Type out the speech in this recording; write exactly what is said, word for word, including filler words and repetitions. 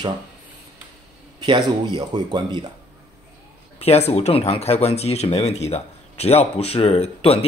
声，P S 五也会关闭的。P S 五正常开关机是没问题的，只要不是断电。